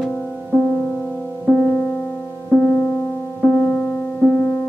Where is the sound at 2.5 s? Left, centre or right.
Left.